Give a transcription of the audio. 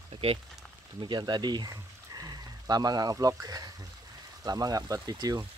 Oke, demikian tadi. Lama nggak ngevlog, lama nggak buat video.